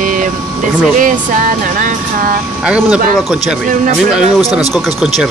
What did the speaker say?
De cereza, naranja. Hágame una prueba con cherry. A mí me gustan las cocas con cherry.